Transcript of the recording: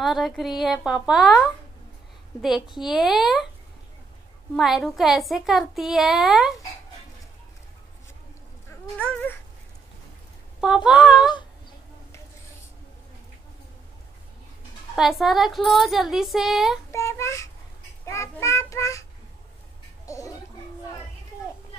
रख रही है पापा। देखिए मायरू कैसे करती है। पापा पैसा रख लो जल्दी से।